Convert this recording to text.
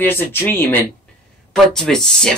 Here's a dream, but